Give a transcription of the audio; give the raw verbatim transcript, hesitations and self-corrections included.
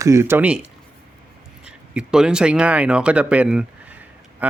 คือเจ้านี่ อีกตัวนึงใช้ง่ายเนาะก็จะเป็น